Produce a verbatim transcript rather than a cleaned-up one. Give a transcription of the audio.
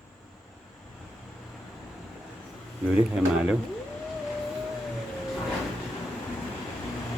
ดูดิใครมาเร็ว